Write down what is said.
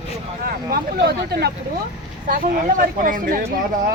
పంపులు వదులుతున్నప్పుడు సగం ఇళ్ళ వరకు వస్తున్నాయి.